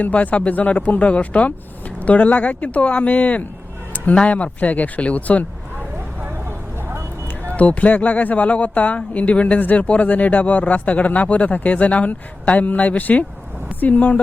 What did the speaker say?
পায় 26 জানুয়ারি 15 আগস্ট, তো এটা লাগাই, কিন্তু আমি নাই আমার ফ্ল্যাগ অ্যাকচুয়ালি, বুঝছেন। তো ফ্ল্যাগ লাগাইছে ভালো কথা, ইন্ডিপেন্ডেন্স ডের পরে যেন এটা আবার রাস্তাঘাটে না পড়ে থাকে, যেন এখন টাইম নাই বেশি। চিন মাউন্ট।